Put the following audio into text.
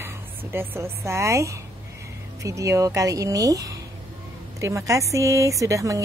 Sudah selesai video kali ini. Terima kasih sudah mengikuti.